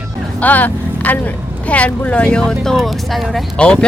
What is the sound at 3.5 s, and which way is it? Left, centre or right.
Speech, centre.